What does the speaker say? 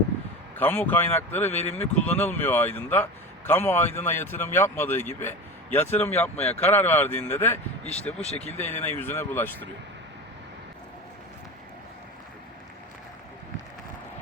Kamu kaynakları verimli kullanılmıyor Aydın'da. Kamu Aydın'a yatırım yapmadığı gibi yatırım yapmaya karar verdiğinde de işte bu şekilde eline yüzüne bulaştırıyor.